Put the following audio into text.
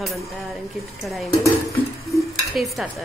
बनता है आर्यन की कढ़ाई में, टेस्ट आता है।